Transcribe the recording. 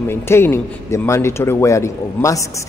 Maintaining the mandatory wearing of masks.